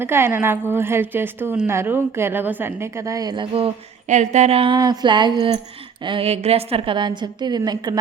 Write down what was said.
ఆయన నాకు హెల్ప్ చేస్తూ ఉన్నారు. ఇంకా ఎలాగో సండే కదా, ఎలాగో వెళ్తారా, ఫ్లాగ్ ఎగరేస్తారు కదా అని చెప్తే ఇది ఇక్కడ.